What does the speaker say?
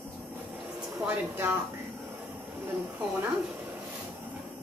It's quite a dark little corner.